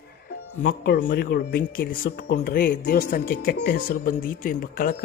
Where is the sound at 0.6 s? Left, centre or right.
Left.